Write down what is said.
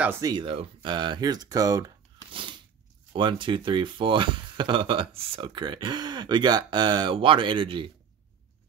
See though. Here's the code. 1, 2, 3, 4. So great. We got water energy.